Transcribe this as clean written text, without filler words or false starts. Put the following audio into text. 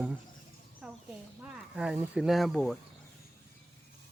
เก่าแก่มาก ใช่นี่คือหน้าโบสถ์